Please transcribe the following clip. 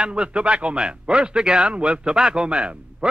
With Tobacco Man. First again with Tobacco Man.